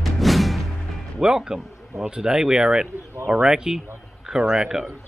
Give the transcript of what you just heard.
Welcome. Well, today we are at Ōrākei Korako.